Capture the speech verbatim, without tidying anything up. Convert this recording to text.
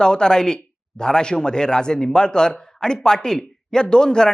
होता राहिली. धाराशिवमध्ये राजे निंबाळकर आणि पाटील या दोन घराण्या.